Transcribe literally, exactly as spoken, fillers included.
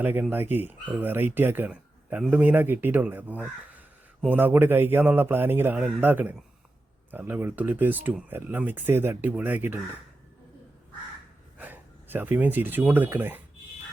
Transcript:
ഒക്കെ ഉണ്ടാക്കി ഒരു വെറൈറ്റി ആക്കുകയാണ്. രണ്ട് മീനാണ് കിട്ടിയിട്ടുള്ളത്. അപ്പോൾ മൂന്നാ കൂടി കഴിക്കാന്നുള്ള പ്ലാനിങ്ങിലാണ് ഉണ്ടാക്കണത്. നല്ല വെളുത്തുള്ളി പേസ്റ്റും എല്ലാം മിക്സ് ചെയ്ത് അടിപൊളിയാക്കിയിട്ടുണ്ട്. ഷാഫി മീൻ ചിരിച്ചുകൊണ്ട് നിൽക്കണേ.